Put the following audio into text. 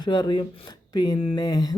പറയും പിന്നെ.